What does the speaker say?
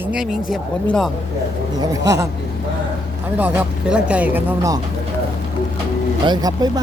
งไงหมิงเสียบผลพี่น้อง นี่ครับ เอาพี่น้องครับเป็นกำลังใจกันน้องๆไปครับบ๊ายบาย.